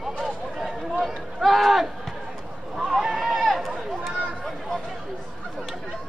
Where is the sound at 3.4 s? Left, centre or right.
Centre.